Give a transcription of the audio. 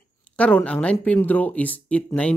Karon ang 9 PM draw is 8 9.